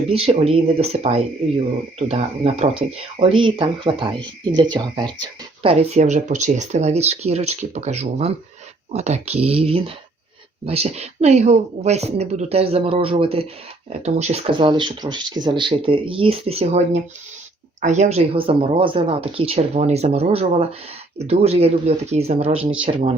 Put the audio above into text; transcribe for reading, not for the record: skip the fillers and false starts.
Більше олії не досипаю туди на противень. Олії там хватає і для цього перцю. Перець я вже почистила від шкірочки, покажу вам. Отакий він. Бачите? Ну, його весь не буду теж заморожувати, тому що сказали, що трошечки залишити їсти сьогодні. А я вже його заморозила, отакий червоний заморожувала. І дуже я люблю такий заморожений червоний.